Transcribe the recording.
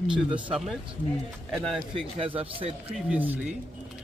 To the summit. And I think, as I've said previously,